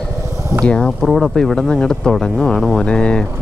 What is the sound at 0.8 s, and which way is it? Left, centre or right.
Speech, centre.